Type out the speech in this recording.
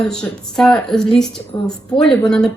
Ця злість в полі, вона не